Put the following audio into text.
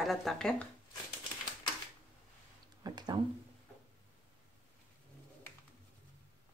على الدقيق هكذا.